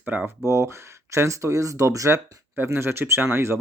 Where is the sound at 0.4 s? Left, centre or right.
Right.